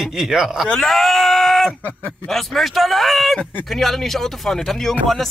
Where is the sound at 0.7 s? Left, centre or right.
Centre.